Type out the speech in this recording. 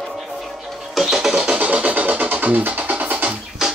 Ừ.